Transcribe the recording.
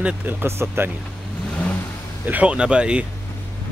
القصة التانية. الحقنة بقى إيه؟